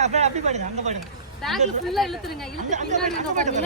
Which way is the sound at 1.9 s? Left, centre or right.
Centre.